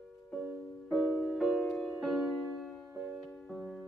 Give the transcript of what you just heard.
(no speech)